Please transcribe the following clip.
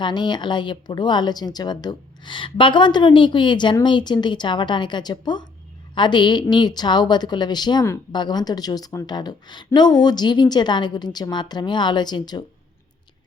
కానీ అలా ఎప్పుడూ ఆలోచించవద్దు. భగవంతుడు నీకు ఈ జన్మ ఇచ్చింది చావటానికా చెప్పు? అది నీ చావు బతుకుల విషయం భగవంతుడు చూసుకుంటాడు. నువ్వు జీవించే దాని గురించి మాత్రమే ఆలోచించు.